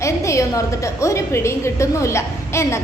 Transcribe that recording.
എന്ത് ചെയ്യുമെന്ന് ഓർത്തിട്ട് ഒരു പിടിയും കിട്ടുന്നുമില്ല എന്നൊക്കെ.